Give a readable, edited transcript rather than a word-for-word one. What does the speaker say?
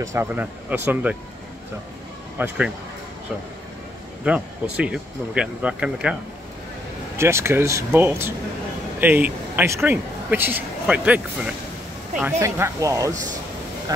Just having a sundae, so ice cream. So, no, we'll see you when we're getting back in the car. Jessica's bought a ice cream, which is quite big for it. I think that was.